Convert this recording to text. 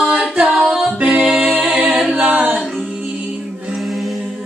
Per la libertà.